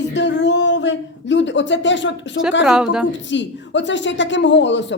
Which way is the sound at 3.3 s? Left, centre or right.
Left.